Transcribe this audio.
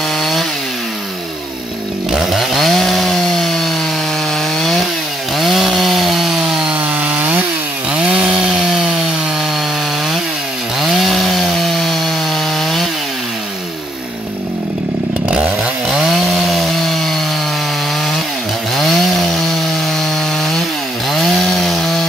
(no speech)